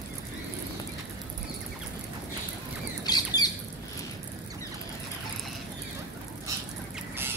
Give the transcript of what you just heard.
(no speech)